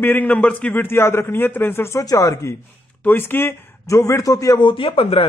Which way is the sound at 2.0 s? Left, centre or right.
Left.